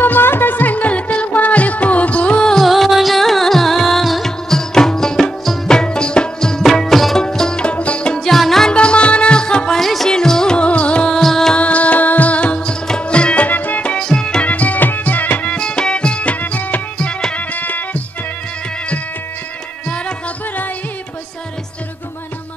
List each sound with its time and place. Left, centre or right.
0.0 s music: left
2.6 s music: centre
7.2 s music: centre
8.2 s music: centre
8.6 s music: left
11.1 s music: centre
11.5 s music: left
13.5 s music: left
13.9 s music: centre
14.4 s music: left
15.5 s music: centre; by 18.0 s left